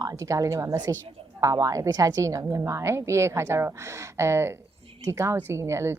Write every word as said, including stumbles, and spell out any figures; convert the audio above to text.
ဒီကားလေးထဲမှာ message ပါပါတယ်သေချာကြည့်ရင်တော့မြင်ပါတယ်ပြီးတဲ့အခါကျတော့အဲဒီကားကိုကြည့်ရင်လည်းအဲ့လို။